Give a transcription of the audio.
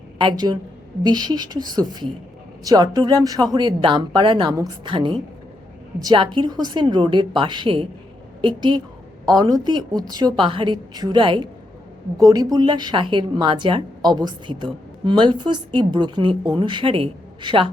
একজন বিশিষ্ট সুফি। চট্টগ্রাম শহরের দামপাড়া নামক স্থানে জাকির হোসেন রোডের পাশে একটি অনতি উচ্চ পাহাড়ের চূড়ায় গরিবুল্লাহ শাহের মাজার অবস্থিত। মলফুজ ই ব্রুকনি অনুসারে শাহ।